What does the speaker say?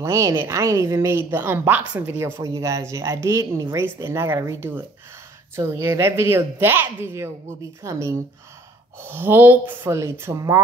Laying it. I ain't even made the unboxing video for you guys yet. I did and erased it, and I gotta redo it. So yeah, that video will be coming hopefully tomorrow.